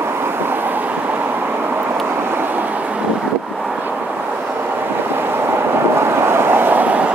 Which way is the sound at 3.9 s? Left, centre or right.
Right.